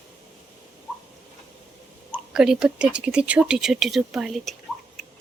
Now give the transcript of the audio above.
कढीपत्त्याची किती छोटी छोटी रोपं आली ती.